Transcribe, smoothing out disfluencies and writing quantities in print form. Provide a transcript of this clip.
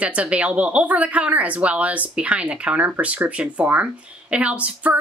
That's available over the counter as well as behind the counter in prescription form. It helps firm